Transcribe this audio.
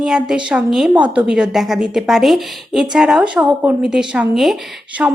সিনিয়রদের সঙ্গে মতবিরোধ দেখা দিতে পারে। এছাড়াও সহকর্মীদের সঙ্গে।